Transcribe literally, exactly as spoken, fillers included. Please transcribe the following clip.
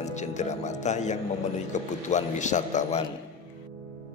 Cenderamata yang memenuhi kebutuhan wisatawan.